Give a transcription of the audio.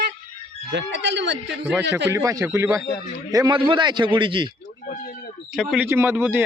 पाय छकुली, पाय छकुली, पाय. हे मजबूत आहे छकुलीची, छकुलीची मजबूती.